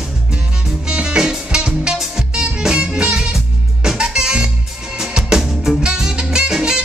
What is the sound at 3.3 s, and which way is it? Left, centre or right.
Music, centre.